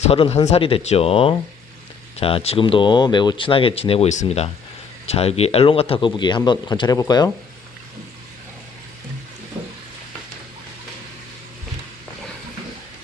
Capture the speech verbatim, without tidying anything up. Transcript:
서른한 살이 됐죠. 자, 지금도 매우 친하게 지내고 있습니다. 자, 여기 엘롱가타 거북이 한번 관찰해 볼까요?